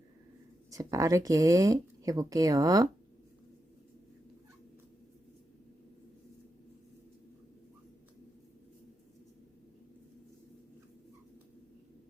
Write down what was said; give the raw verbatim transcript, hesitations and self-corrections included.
자, 빠르게 해볼게요.